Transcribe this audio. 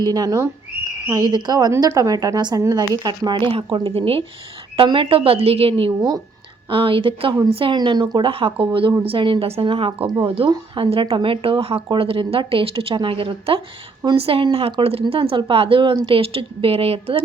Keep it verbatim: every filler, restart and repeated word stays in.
ಇಲ್ಲಿ ನಾನು ಇದಕ್ಕೆ ಒಂದು ಟೊಮೆಟೊನ ಸಣ್ಣದಾಗಿ ಕಟ್ ಮಾಡಿ ಹಾಕ್ಕೊಂಡಿದ್ದೀನಿ. ಟೊಮೆಟೊ ಬದಲಿಗೆ ನೀವು ಇದಕ್ಕೆ ಹುಣಸೆ ಹಣ್ಣನ್ನು ಕೂಡ ಹಾಕೋಬೋದು, ಹುಣಸೆ ಹಣ್ಣಿನ ರಸನ ಹಾಕೋಬೋದು. ಅಂದರೆ ಟೊಮೆಟೊ ಹಾಕ್ಕೊಳ್ಳೋದ್ರಿಂದ ಟೇಸ್ಟು ಚೆನ್ನಾಗಿರುತ್ತೆ, ಹುಣಸೆ ಹಣ್ಣು ಹಾಕೊಳ್ಳೋದ್ರಿಂದ ಒಂದು ಸ್ವಲ್ಪ ಅದು ಒಂದು ಟೇಸ್ಟ್ ಬೇರೆ ಇರ್ತದೆ.